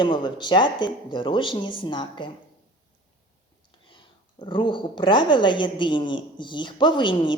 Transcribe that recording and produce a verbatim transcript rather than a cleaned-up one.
Будемо вивчати дорожні знаки. Руху правила єдині, їх повинні.